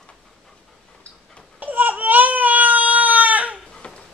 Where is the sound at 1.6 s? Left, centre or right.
Right.